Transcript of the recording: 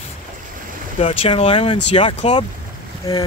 The Channel Islands Yacht Club. And